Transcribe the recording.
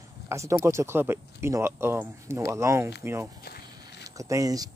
I said don't go to a club, but alone, 'cause things.